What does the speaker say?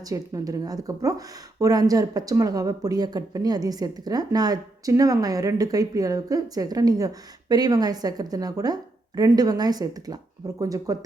எடுத்துன்னு வந்துடுங்க. அதுக்கப்புறம் ஒரு 5-6 பச்சை மிளகாவை பொடியாக கட் பண்ணி அதையும் சேர்த்துக்கிறேன். நான் சின்ன வெங்காயம் 2 கைப்பிடி அளவுக்கு சேர்க்குறேன். நீங்கள் பெரிய வெங்காயம் சேர்க்குறதுனா கூட 2 வெங்காயம் சேர்த்துக்கலாம். அப்புறம் கொஞ்சம்.